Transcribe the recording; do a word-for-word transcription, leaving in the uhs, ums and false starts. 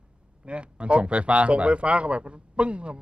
เนี่ย มันส่งไฟฟ้าส่ง เข้าไป ไฟฟ้าเข้าไปปึ้ง